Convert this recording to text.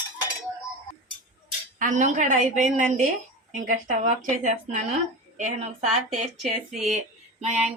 అన్నం కూడా అయిపోయిందండి. ఇంకా స్టవ్ ఆఫ్ చేసేస్తున్నాను. ఏమైనా ఒకసారి టేస్ట్ చేసి మా ఆయన.